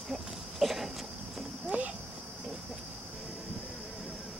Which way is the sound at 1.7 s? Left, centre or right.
Right.